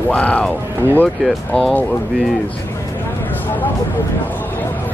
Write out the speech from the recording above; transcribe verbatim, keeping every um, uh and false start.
Wow, look at all of these.